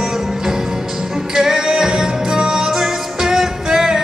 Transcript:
Que todo es perfecto.